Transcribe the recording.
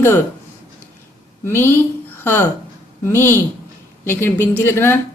मी ह मी, लेकिन बिंदी लगना।